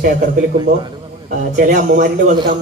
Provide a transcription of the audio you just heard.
ക്ഷേത്രത്തിൽ നിൽക്കുമ്പോ ചില അമ്മമാരുണ്ട് വന്നിട്ട്.